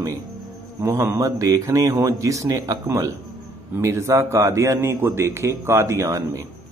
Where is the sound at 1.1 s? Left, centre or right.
Right.